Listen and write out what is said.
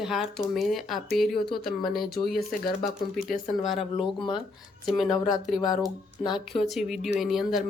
હાર તો મેં આ પહેર્યો હતો, તમે મને જોઈ હશે ગરબા કોમ્પિટિશનવાળા વ્લોગમાં, જે મેં નવરાત્રિવાળો નાખ્યો છે વિડીયો, એની અંદર.